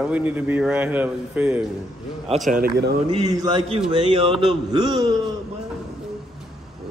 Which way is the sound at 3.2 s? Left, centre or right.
Centre.